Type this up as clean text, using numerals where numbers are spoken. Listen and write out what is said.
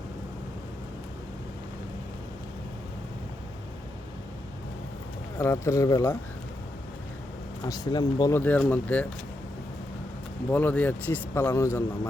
রাতের বেলা আসছিলাম বলদিয়ার মধ্যে, বলদিয়া চিজ পালানোর জন্য।